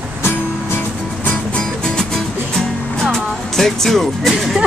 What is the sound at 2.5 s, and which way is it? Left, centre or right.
Music, centre.